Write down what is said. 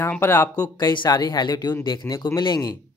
यहाँ पर आपको कई सारी हेलो ट्यून देखने को मिलेंगी।